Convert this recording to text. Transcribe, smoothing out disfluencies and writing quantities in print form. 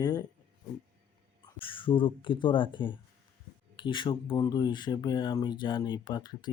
সুরক্ষিত রাখে। কৃষক বন্ধু হিসেবে আমি জানি প্রাকৃতিক।